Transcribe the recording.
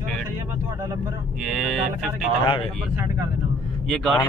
सही है, मैं ਤੁਹਾਡਾ नंबर ये 50 तक। नंबर सेंड कर देना। ये गाड़ी।